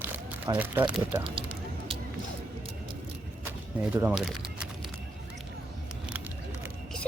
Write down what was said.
আর একটা এটা। এই দুটো আমাকে দে।